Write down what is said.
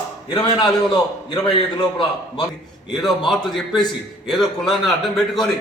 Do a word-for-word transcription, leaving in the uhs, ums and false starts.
ఇరవై నాలుగులో ఇరవై ఐదు లోపల మన ఏదో మార్పు చెప్పేసి, ఏదో కులాన్ని అడ్డం పెట్టుకొని.